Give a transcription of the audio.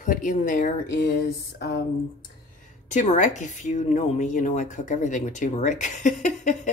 Put in there is turmeric. If you know me, you know I cook everything with turmeric.